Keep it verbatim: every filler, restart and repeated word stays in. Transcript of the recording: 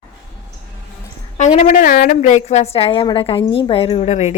അങ്ങനെ നമ്മുടെ നാടൻ ബ്രേക്ക്ഫാസ്റ്റ് ആയ നമ്മുടെ കഞ്ഞിയും പയറും ഇവിടെ റെഡി.